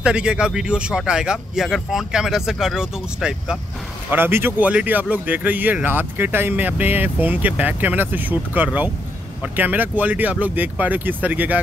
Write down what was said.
तरीके का video shot आएगा, ये अगर फ्रंट कैमरा से कर रहे हो तो उस टाइप का। और अभी जो क्वालिटी आप लोग देख रहे हो ये रात के टाइम में अपने फ़ोन के बैक कैमरा से शूट कर रहा हूँ और कैमरा क्वालिटी आप लोग देख पा रहे हो किस तरीके का।